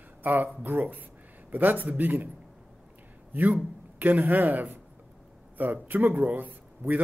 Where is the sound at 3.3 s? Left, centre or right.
Right.